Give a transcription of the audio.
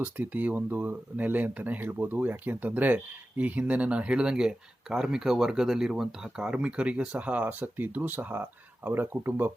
ಸ್ಥಿತಿ, ಒಂದು ನೆಲೆ ಅಂತಲೇ ಹೇಳ್ಬೋದು. ಯಾಕೆ ಅಂತಂದರೆ ಈ ಹಿಂದೆನೇ ನಾನು ಹೇಳ್ದಂಗೆ ಕಾರ್ಮಿಕ ವರ್ಗದಲ್ಲಿರುವಂತಹ ಕಾರ್ಮಿಕರಿಗೆ ಸಹ ಆಸಕ್ತಿ ಇದ್ದರೂ ಸಹ ಅವರ ಕುಟುಂಬ.